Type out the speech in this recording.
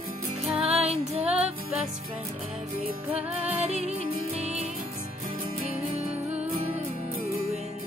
Kind of best friend everybody needs. You.